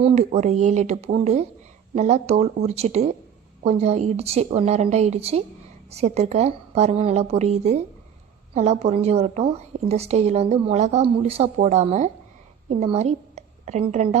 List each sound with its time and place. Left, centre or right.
0.0 s a woman's voice: right